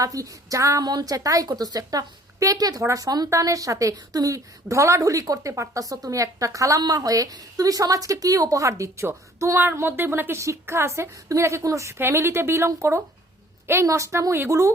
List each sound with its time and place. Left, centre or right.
0.0 s a woman's voice: right
0.9 s a woman's voice: right